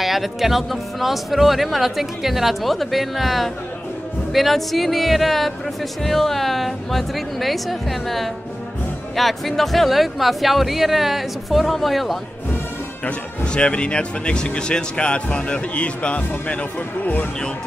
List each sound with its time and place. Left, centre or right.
0.0 s speech: centre
13.0 s speech: left